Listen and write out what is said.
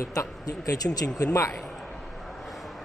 Được tặng những cái chương trình khuyến mại.